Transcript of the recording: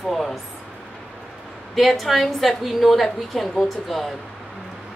For us. There are times that we know that we can go to God.